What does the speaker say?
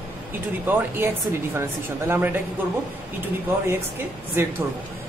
E to the power a x এর differentiation. তাহলে আমরা এটা কি করব? E to the power x K Z ধরবো।